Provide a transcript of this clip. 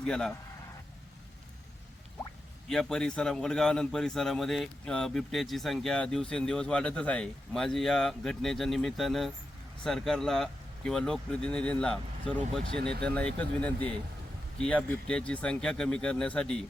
गेला. या वडगाव आनंद परिसरामध्ये बिबट्याची संख्या दिवसेंदिवस वाढतच आहे. माझी या घटनेच्या निमित्तानं सरकारला किंवा लोकप्रतिनिधींना, सर्वपक्षीय नेत्यांना एकच विनंती आहे की या बिबट्याची संख्या कमी करण्यासाठी.